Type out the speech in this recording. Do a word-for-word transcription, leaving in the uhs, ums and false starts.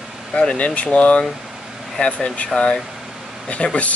About an inch long, half inch high, and it was